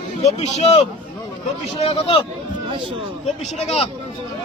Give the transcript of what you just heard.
2400, 2400 টাকা কত? 2400 টাকা।